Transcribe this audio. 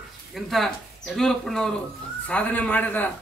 ಇಂಥ ಯಡಿಯೂರಪ್ಪನವರು ಸಾಧನೆ ಮಾಡಿದ.